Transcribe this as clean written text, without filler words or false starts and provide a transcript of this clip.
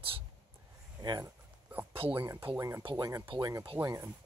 And of pulling and pulling and pulling and pulling and pulling and